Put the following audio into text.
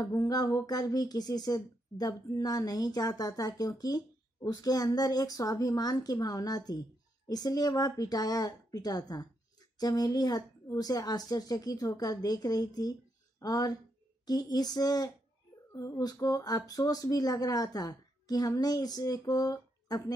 गूंगा होकर भी किसी से दबना नहीं चाहता था, क्योंकि उसके अंदर एक स्वाभिमान की भावना थी, इसलिए वह पिटा था। चमेली उसे आश्चर्यचकित होकर देख रही थी और कि इससे उसको अफसोस भी लग रहा था कि हमने इसको अपने।